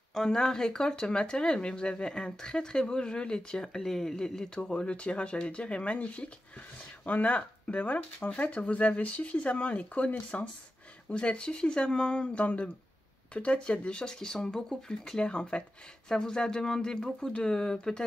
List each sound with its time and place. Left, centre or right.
0.1 s speech: centre